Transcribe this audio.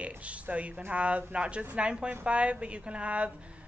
So you can have not just 9.5, but you can have